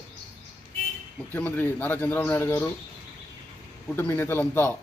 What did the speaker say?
ముఖ్యమంత్రి నారా చంద్రబాబు నాయుడు గారు, కుటుంబ నేతలంతా.